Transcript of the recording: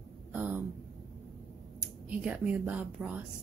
He got me the Bob Ross.